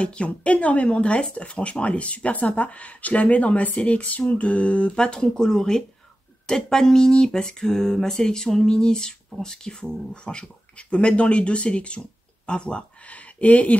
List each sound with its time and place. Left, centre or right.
0.0 s speech: left
5.1 s a sound: centre
9.4 s speech: centre; by 13.7 s left